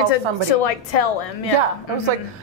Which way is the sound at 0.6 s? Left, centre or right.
Left.